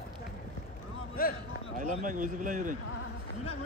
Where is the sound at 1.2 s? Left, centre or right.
Left.